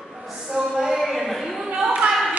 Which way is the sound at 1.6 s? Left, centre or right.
Right.